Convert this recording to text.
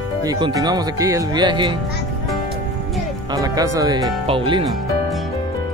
Y continuamos aquí el viaje a la casa de Paulina.